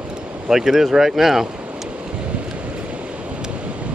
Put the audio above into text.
Like it is right now.